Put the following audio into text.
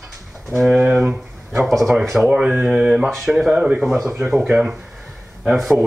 Jag hoppas att ha den klar i mars ungefär och vi kommer alltså försöka åka en Ford.